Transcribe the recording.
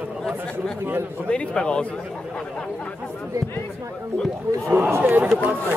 Kommt eh nichts mehr raus. Hast du denn jetzt mal irgendwie?